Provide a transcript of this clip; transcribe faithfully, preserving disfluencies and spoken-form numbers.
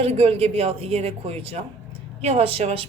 Yarı gölge bir yere koyacağım. Yavaş yavaş.